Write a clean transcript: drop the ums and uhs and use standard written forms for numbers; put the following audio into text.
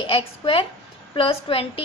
X square plus 20.